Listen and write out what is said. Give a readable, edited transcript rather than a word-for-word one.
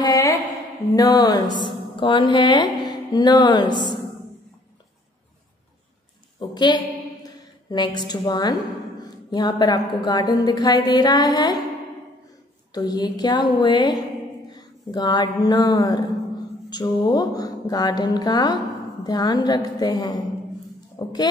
है नर्स। कौन है? Nurse. Okay, next one, यहाँ पर आपको गार्डन दिखाई दे रहा है, तो ये क्या हुए? गार्डनर, जो गार्डन का ध्यान रखते हैं। ओके।